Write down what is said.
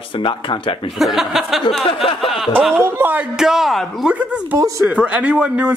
To not contact me for 30 minutes. Oh my god, look at this bullshit. For anyone new in